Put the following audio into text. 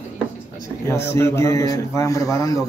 Así que vayan preparando.